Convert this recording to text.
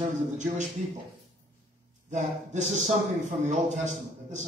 Terms of the Jewish people, that this is something from the Old Testament, that this